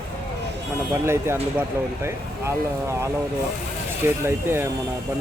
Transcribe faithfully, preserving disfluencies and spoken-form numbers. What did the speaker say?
మన బండ్లు అయితే అందుబాటులో ఉంటాయి. All all over స్టేట్లో అయితే మన బండ్లు.